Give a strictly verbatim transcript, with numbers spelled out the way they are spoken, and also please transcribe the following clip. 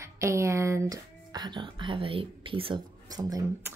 And I don't I have a piece of something.